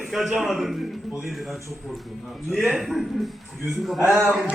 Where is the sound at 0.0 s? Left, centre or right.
Centre.